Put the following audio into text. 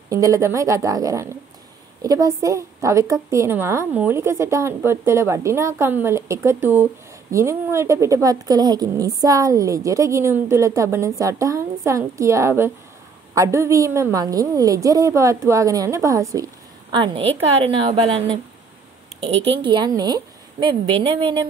ඉඳලා තමයි කතා කරන්නේ. ඊට පස්සේ තව එකක් තියෙනවා, මූලික සටහන් පොත්වල වටිනාකම් වල එකතු ගිණුම් වලට පිටපත් කළ හැකි නිසා ලෙජර් ගිණුම් තුල තබන සටහන් සංඛ්‍යාව අඩුවීම මගින් ලෙජරේ පවත්වාගෙන යන්න පහසුයි. අන්න ඒ කාරණාව බලන්න. ඒකෙන් කියන්නේ මේ වෙන වෙනම.